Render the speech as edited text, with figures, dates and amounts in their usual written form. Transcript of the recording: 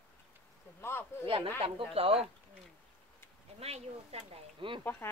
ขึ้น ม. คือ เรียนมันต่ำกว่าเขา ไอ้ไม้อยู่ชั้นใด ป.